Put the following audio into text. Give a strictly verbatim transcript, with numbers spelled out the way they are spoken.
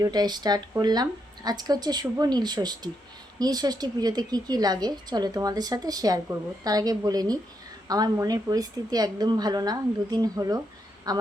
ভিডিওটা স্টার্ট করলাম। আজকে হচ্ছে শুভ নীলষষ্ঠী। নীলষষ্ঠী পুজোতে কী কী লাগে চলো তোমাদের সাথে শেয়ার করব। তার আগে বলে নিই, আমার মনের পরিস্থিতি একদম ভালো না। দুদিন হলো। আমার।